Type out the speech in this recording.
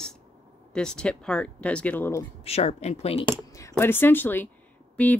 This tip part does get a little sharp and pointy. But essentially, be